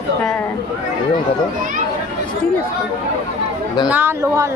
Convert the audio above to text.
হ্যাঁ। এরকম কত? স্টিলের তো। না, লোহা।